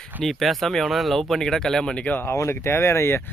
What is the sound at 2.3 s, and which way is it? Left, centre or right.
Speech, left.